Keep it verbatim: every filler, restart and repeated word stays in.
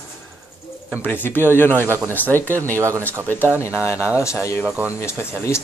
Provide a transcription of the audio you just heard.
En principio yo no iba con Striker, ni iba con escopeta, ni nada de nada. O sea, yo iba con mi especialista.